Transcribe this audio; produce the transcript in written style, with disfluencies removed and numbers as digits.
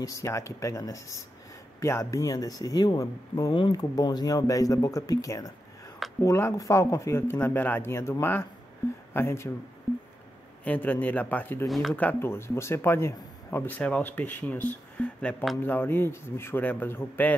Iniciar aqui pegando esses piabinha desse rio. O único bonzinho é o 10 da boca pequena. O Lago Falcon fica aqui na beiradinha do mar. A gente entra nele a partir do nível 14. Você pode observar os peixinhos Lepomis aurides, Michurebas rupestris,